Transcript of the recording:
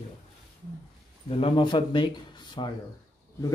The Lamafa make fire. Look.